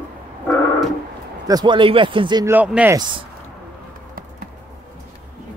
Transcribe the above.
That's what they reckon's in Loch Ness.